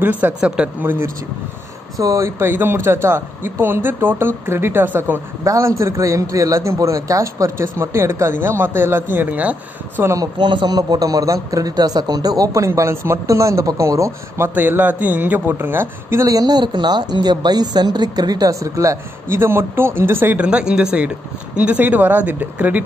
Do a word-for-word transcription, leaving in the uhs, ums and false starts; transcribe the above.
Bills accepted முடிஞ்சிருச்சு. So இப்போ இதை முடிச்சாச்சா? இப்போ வந்து total creditors account balance இருக்கிற என்ட்ரி எல்லாத்தையும் போடுங்க. கேஷ் பர்ச்சேஸ் மட்டும் எடுக்காதீங்க, மற்ற எல்லாத்தையும் எடுங்க. ஸோ நம்ம போன சம்மில் போட்ட மாதிரி தான் creditors account opening balance மட்டும்தான் இந்த பக்கம் வரும், மற்ற எல்லாத்தையும் இங்கே போட்டுருங்க. இதில் என்ன இருக்குன்னா, இங்கே by sundry creditors இருக்குல்ல, இதை மட்டும் இந்த சைடு இருந்தால் இந்த சைடு இந்த சைடு வராது. கிரெடிட்.